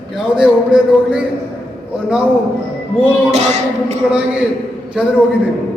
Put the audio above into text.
ಯಾವುದೇ ಹೋಬಳಿಯಲ್ಲಿ ಹೋಗಲಿ, ನಾವು 3-4 ಗುಂಪುಗಳಾಗಿ ಚದರಿ ಹೋಗಿದ್ದೀವಿ.